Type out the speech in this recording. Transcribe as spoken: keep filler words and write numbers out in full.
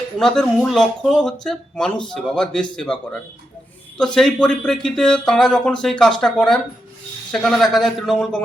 ওনাদের মূল লক্ষ্য হচ্ছে মানুষ সেবা বা দেশ সেবা করার। তো সেই পরিপ্রেক্ষিতে তারা যখন সেই কাজটা করেন, সেখানে দেখা যায় তৃণমূল কংগ্রেস।